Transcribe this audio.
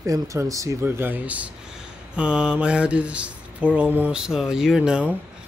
FM transceiver, guys. I had this for almost a year now.